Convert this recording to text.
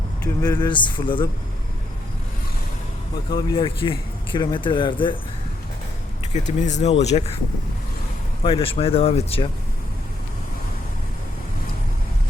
Tüm verileri sıfırladım. Bakalım ileriki kilometrelerde tüketiminiz ne olacak? Paylaşmaya devam edeceğim.